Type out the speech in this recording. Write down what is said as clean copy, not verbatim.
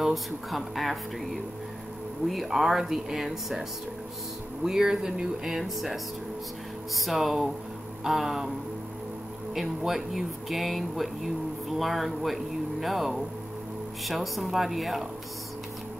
Those who come after you. We are the ancestors. We're the new ancestors. So, in what you've gained, what you've learned, what you know, show somebody else.